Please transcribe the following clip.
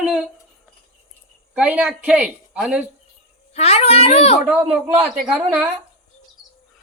ને કઈ નાખે અને હારું હારું. ફોટો મોકલો તે ખરું ને.